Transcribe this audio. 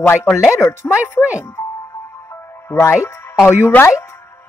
Write a letter to my friend. Right? Are you right?